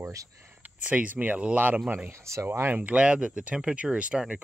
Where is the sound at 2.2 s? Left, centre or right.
Right.